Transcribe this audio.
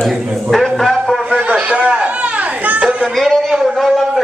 This platform is a sham. The community will no longer